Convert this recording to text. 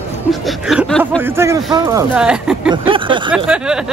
I thought you were taking a photo. No.